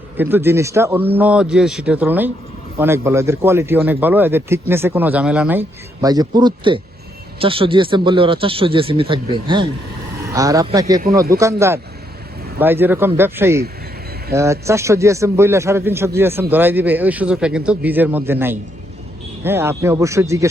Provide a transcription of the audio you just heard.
কিন্তু জিনিসটা অন্য জিআই শিটের তুলনায় অনেক ভালো, এদের কোয়ালিটি অনেক ভালো, এদের থিকনেসে কোনো ঝামেলা নাই। বা এই যে পুরুত্বে 400 জিএসএম বললে ওরা 400 জিএসএমই থাকবে। হ্যাঁ, আর আপনাকে কোনো দোকানদার বা এই যেরকম ব্যবসায়ী 400 জিএসএম বললে 350 জিএসএম ধরাই দিবে, ওই সুযোগটা কিন্তু বীজের মধ্যে নাই। হ্যাঁ, আপনি অবশ্যই জিজ্ঞেস।